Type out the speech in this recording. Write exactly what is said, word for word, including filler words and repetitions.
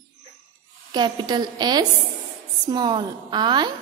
Capital S, small I.